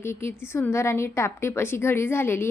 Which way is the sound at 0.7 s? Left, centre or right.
Left.